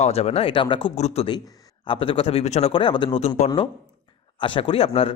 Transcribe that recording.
পাওয়া যাবে না, এটা আমরা খুব গুরুত্ব দিই। আপনাদের কথা বিবেচনা করে আমাদের নতুন পণ্য আশা করি আপনার।